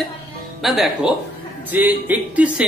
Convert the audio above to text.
না দেখো যে একটি।